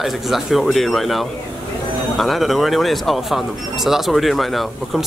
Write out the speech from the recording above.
That is exactly what we're doing right now. And I don't know where anyone is. Oh, I found them. So that's what we're doing right now. We'll come to